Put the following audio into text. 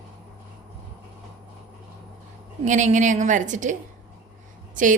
ഇങ്ങനെ ഇങ്ങനെ അങ്ങ് വരച്ചിട്ട് ചെയ്ത്.